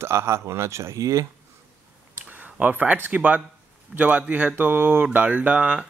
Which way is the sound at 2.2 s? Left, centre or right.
Right.